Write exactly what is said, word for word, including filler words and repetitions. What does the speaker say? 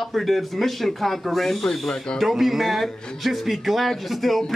Operatives, mission conquering. Play Black Ops. Don't be mad, just be glad you're still.